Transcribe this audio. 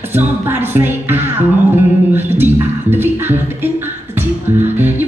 Somebody say ow. The D-I, the V-I, the N-I, the T-Y. You